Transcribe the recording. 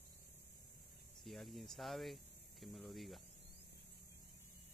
Si alguien sabe, que me lo diga.